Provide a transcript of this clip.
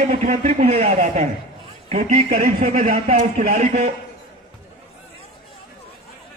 मुख्यमंत्री मुझे याद आता है, क्योंकि करीब से मैं जानता हूं उस खिलाड़ी को।